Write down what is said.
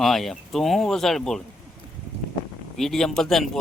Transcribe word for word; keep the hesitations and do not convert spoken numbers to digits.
હા, એમ તું હું વસાડ બોલ, વીડિયમ બધાને.